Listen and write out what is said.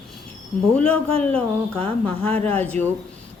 భూలోకంలో ఒక మహారాజు.